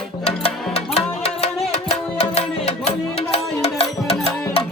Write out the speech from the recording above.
மாயவனே தூயவனே Govinda என்றழைத்தனர்.